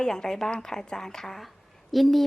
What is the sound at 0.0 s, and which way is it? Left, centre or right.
A woman's voice, centre.